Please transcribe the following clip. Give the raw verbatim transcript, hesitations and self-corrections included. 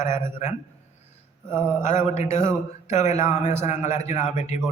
இருக்கிறேன். அதை விட்டுட்டு தேவையில்லாம விமர்சனங்கள் அர்ஜுனாவை பற்றி.